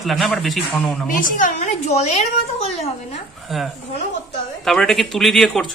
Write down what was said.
না, আবার বেশি ঘন না, বেশি ঘন মানে জলের মতো করলে হবে না, হ্যাঁ ঘন করতে হবে। তারপর এটা কি তুলি দিয়ে করছো?